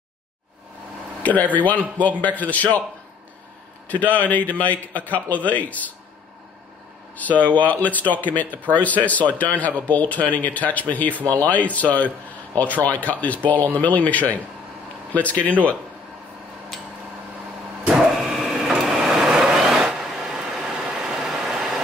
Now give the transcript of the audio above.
G'day everyone, welcome back to the shop. Today I need to make a couple of these. So let's document the process. I don't have a ball turning attachment here for my lathe, so I'll try and cut this ball on the milling machine. Let's get into it.